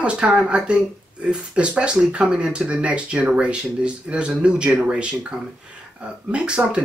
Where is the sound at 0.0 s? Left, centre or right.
Centre.